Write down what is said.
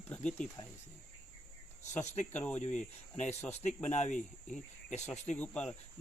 પ્રગતિ થાય છે. સ્વસ્તિક કરવો જોઈએ અને એ સ્વસ્તિક બનાવી એ સ્વસ્તિક ઉપર.